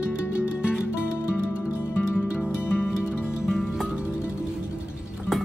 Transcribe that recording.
(no speech)